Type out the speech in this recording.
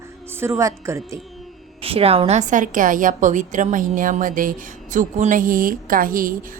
सुरुवात करते. श्रावणासारख्या या पवित्र महिन्यामध्ये चुकूनही काही.